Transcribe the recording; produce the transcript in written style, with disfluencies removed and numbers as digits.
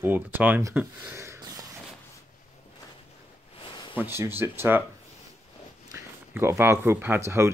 all the time. Once you've zipped up, you've got a Velcro pad to hold